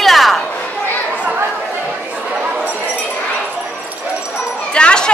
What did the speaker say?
Dasha.